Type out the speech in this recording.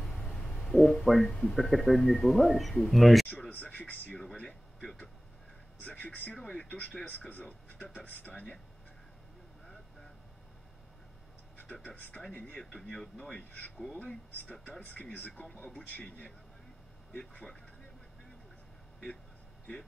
Опаньки, так это не была еще? Ну Еще раз зафиксировали, Петр. Зафиксировали то, что я сказал. В Татарстане нету ни одной школы с татарским языком обучения. Это факт. Это